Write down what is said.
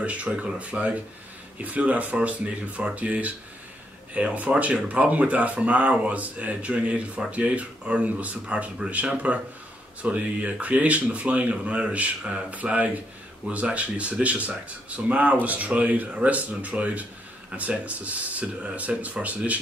Irish tricolour flag. He flew that first in 1848. Unfortunately, the problem with that for Meagher was during 1848, Ireland was still part of the British Empire, so the creation and the flying of an Irish flag was actually a seditious act. So Meagher was tried, arrested and tried, and sentenced for sedition.